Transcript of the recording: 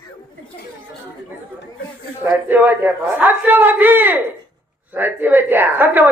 Satyavathi. Satyavathi. Satyavathi. Satyavathi.